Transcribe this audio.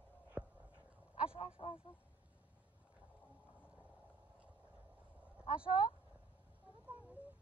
আসো আসো আসো আসো।